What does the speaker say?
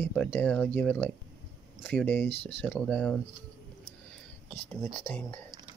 But then I'll give it like a few days to settle down, just do its thing.